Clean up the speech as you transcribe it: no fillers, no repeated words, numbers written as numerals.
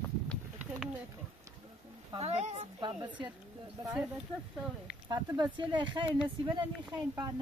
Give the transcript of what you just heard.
فاطمه بسیل خیر نصیبه نی خیر.